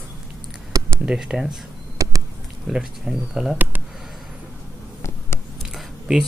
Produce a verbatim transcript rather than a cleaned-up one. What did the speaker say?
Distance. Let's change color. Pitch.